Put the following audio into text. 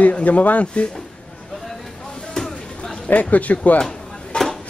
Andiamo avanti. Eccoci qua.